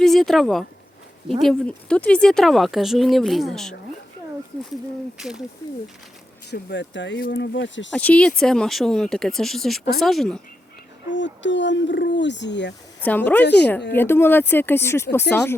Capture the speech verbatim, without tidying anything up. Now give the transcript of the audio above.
Везде трава. І ти, в- тут везде трава, кажу, і не влізеш. А, це ось сюди листя носили, щоб це, і воно, бачиш. А чи є це, ма, що воно таке? Це ж це ж посаджено? Ото амброзія. Це амброзія? Оце ж, е, Я думала, це якась щось Оце ж посаджено.